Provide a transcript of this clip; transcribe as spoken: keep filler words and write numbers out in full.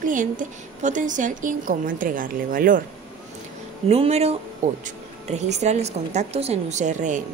Cliente potencial y en cómo entregarle valor. Número ocho. Registra los contactos en un C R M.